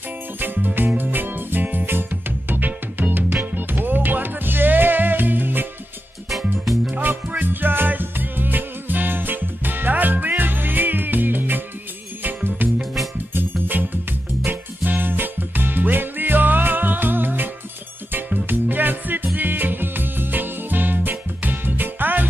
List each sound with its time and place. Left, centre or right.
0.4 s music: right
6.3 s music: centre
7.0 s music: right
13.3 s music: right